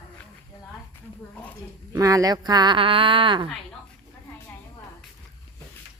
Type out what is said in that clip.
มาแล้วค่ะ ไห่เนาะก็ไห่ใหญ่ยังว่า